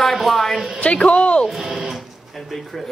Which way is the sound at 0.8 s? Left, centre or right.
Left.